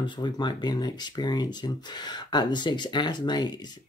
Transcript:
We might be experiencing. The six